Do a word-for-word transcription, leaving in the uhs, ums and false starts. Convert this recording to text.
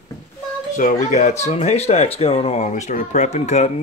So we got some haystacks going on. We started prepping, cutting.